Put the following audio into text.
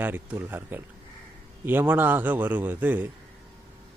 தயாரித்துள்ளார்கள். யமனாக வருவது.